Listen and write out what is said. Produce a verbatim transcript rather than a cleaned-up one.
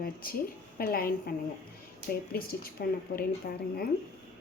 வச்சு இப்போ லைன் பண்ணுங்கள். இப்போ எப்படி ஸ்டிச் பண்ண போகிறேன்னு பாருங்கள்.